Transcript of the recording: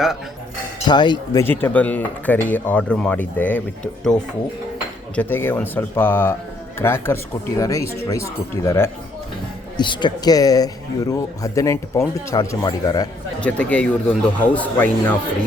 Thai vegetable curry order ಮಾಡಿದ್ದೆ with tofu. ಜೊತೆಗೆ ಒಂದು ಸ್ವಲ್ಪ ಕ್ರ್ಯಾಕರ್ಸ್ ಕೊಟ್ಟಿದ್ದಾರೆ, ಇಷ್ಟು ರೈಸ್ ಕೊಟ್ಟಿದ್ದಾರೆ. ಇಷ್ಟಕ್ಕೆ ಇವರು 18 ಪೌಂಡ್ ಚಾರ್ಜ್ ಮಾಡಿದ್ದಾರೆ. ಜೊತೆಗೆ ಇವ್ರದ್ದೊಂದು ಹೌಸ್ ವೈನ್ನ ಫ್ರೀ.